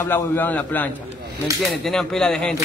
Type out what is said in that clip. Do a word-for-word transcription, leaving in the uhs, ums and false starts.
Hablado en la plancha, ¿me entiendes? Tenían pila de gente.